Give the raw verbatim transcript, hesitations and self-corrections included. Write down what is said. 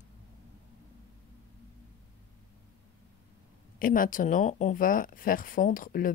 Et maintenant, on va faire fondre le